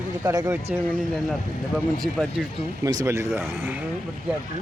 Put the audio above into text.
കടയൊക്കെ വെച്ച് അങ്ങനെ നിന്നാ. പിന്നെ ഇപ്പം മുനിസിപ്പാലിറ്റി എടുത്തു. മുനിസിപ്പാലിറ്റി. ഇത് വൃത്തിയാക്കി.